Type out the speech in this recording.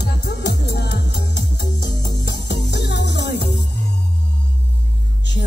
Ca khúc từ rất lâu rồi.